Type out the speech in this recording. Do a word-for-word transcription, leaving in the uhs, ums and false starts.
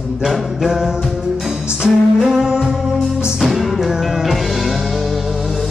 Dum dum, studum, studum.